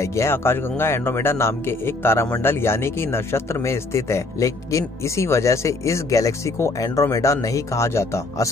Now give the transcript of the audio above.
यह आकाशगंगा एंड्रोमेडा नाम के एक तारामंडल यानी कि नक्षत्र में स्थित है, लेकिन इसी वजह से इस गैलेक्सी को एंड्रोमेडा नहीं कहा जाता।